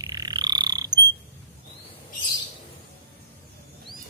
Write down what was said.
(no speech)